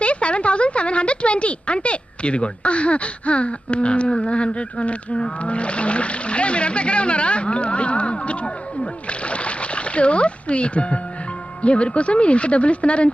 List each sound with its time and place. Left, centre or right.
0.0 s speech: left